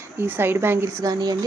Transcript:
ఈ side bangles కానివ్వండి.